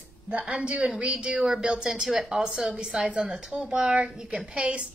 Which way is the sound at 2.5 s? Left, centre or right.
Right.